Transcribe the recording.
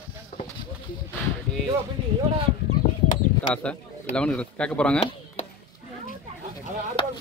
டாஸை 11 கேட்க போகிறாங்க.